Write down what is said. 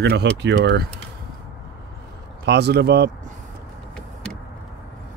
You're going to hook your positive up.